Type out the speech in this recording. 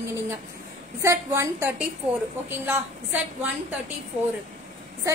நீங்க Z134 ஓகேங்களா? Z134.